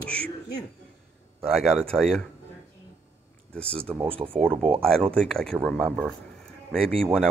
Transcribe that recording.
Yeah. But I gotta tell you, this is the most affordable. I don't think I can remember. Maybe when I